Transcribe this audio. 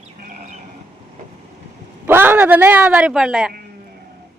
पाहुणा तर लय आजारी पडलाय.